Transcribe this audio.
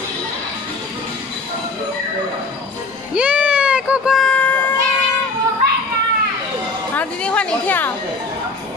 耶，过关！好，弟弟换你跳。